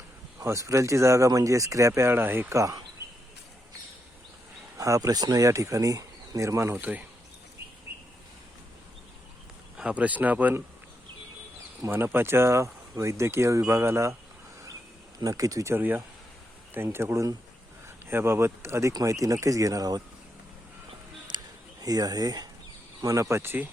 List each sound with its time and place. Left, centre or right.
0.3 s speech: right
2.5 s speech: right
4.8 s speech: right
5.5 s speech: right
9.7 s speech: centre
11.9 s speech: right
15.2 s speech: right
15.7 s speech: right
21.3 s a sound: right
23.0 s speech: right